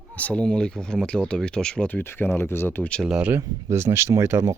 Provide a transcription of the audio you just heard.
Assalomu alaykum, hurmatli Otabek Toshpo'latov YouTube kanali kuzatuvchilari. Bizni ijtimoiy tarmoq.